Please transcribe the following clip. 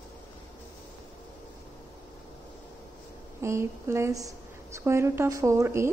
8 plus square root of 4 is